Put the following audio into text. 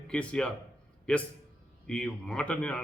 KCR. Yes, ఈ మాటని.